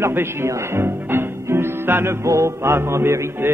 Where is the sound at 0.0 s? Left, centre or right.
Right.